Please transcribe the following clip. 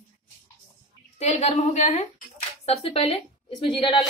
तेल गर्म हो गया है। सबसे पहले इसमें जीरा डालेंगे।